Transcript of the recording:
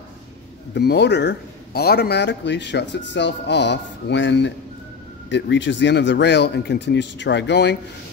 The motor automatically shuts itself off when it reaches the end of the rail and continues to try going.